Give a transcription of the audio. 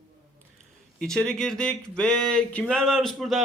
İçeri girdik ve kimler varmış burada?